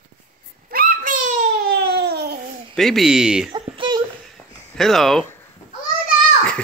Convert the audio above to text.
Baby. Baby. Hello.